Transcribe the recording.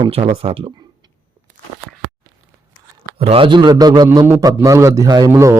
చాలాసార్లు. రాజుల రెండో గ్రంథము 14 అధ్యాయంలో.